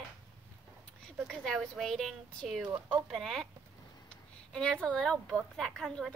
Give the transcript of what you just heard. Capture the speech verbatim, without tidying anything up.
Because I was waiting to open it. And there's a little book that comes with